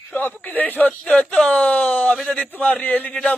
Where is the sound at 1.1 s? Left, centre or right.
Left.